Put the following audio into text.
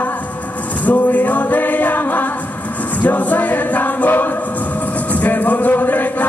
Tu hijo te llama, yo soy el tambor que por tu reclama.